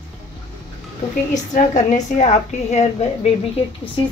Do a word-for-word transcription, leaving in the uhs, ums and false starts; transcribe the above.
क्योंकि इस तरह करने से आपके हेयर बेबी के किसी।